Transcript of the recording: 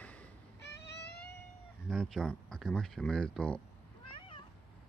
ななちゃん、明けましておめでとう。